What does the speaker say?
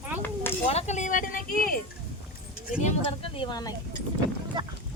உனக்கு லீவாடி இன்னைக்கு? இனியமுதனுக்கு லீவா அன்னைக்கு.